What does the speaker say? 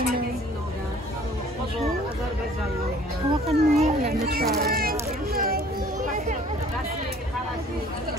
Hawakan mo nga. Let me try.